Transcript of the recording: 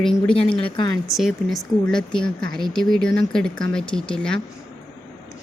കൂടി ഞാൻ നിങ്ങളെ കാണിച്ച്. പിന്നെ സ്കൂളിലെത്തി കാര്യമായിട്ട് വീഡിയോ നമുക്ക് എടുക്കാൻ പറ്റിയിട്ടില്ല.